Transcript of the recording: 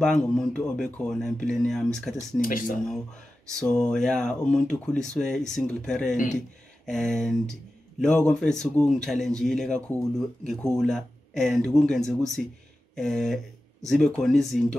Umuntu obekhona empilweni yami isikhathi esiningi. So yeah, umuntu ukhuliswe i-single parent and lokho, mfethu, kungi-challengeile kakhulu ngikhula and kungenze ukuthi zibe khona izinto.